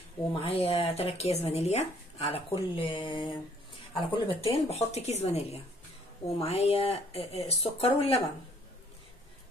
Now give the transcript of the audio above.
ومعايا 3 اكياس فانيليا، على كل بيضتين بحط كيس فانيليا، ومعايا السكر واللبن.